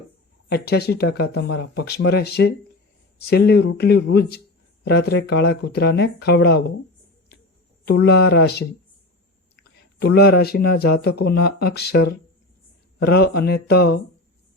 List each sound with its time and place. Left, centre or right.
0.5 s speech: left
7.9 s speech: left